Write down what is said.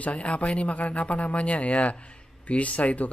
Misalnya apa ini makanan apa namanya ya, bisa itu.